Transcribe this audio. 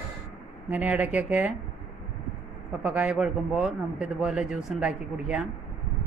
ഇങ്ങനെ ഇടയ്ക്കൊക്കെ പപ്പക്കായ പഴുക്കുമ്പോൾ നമുക്കിതുപോലെ ജ്യൂസ് ഉണ്ടാക്കി കുടിക്കാം.